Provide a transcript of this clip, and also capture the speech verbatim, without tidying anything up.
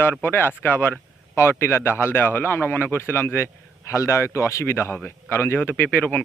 দেওয়ার পরে আজকে আবার পাওয়ার টিলার দিয়ে হাল দেওয়া হলো। আমরা মনে করছিলাম যে হাল দেওয়া একটু অসুবিধা হবে, কারণ যেহেতু পেঁপে রোপণ।